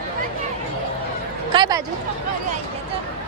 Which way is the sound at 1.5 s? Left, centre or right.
Centre.